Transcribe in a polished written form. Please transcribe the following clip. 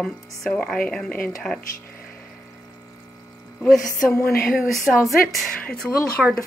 So I am in touch with someone who sells it. It's a little hard to